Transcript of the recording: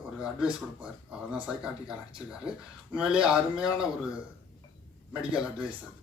ஒரு அட்வைஸ் கொடுப்பார். அவர் தான் சைக்காட்ரிக்காக நடிச்சிருக்காரு. உண்மையிலேயே அருமையான ஒரு மெடிக்கல் அட்வைஸ் அது.